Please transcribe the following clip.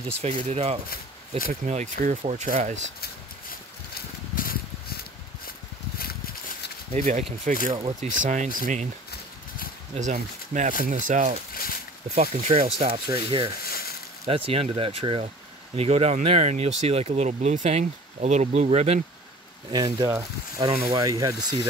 Just figured it out. It took me like 3 or 4 tries. Maybe I can figure out what these signs mean as I'm mapping this out. The fucking trail stops right here. That's the end of that trail. And you go down there and you'll see like a little blue thing, a little blue ribbon. And I don't know why you had to see that.